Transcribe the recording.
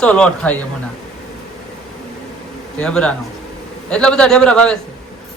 તો લોટ ખાઈએ મુના ઢેબરાનો. એટલા બધા ઢેબરા ભાવે છે.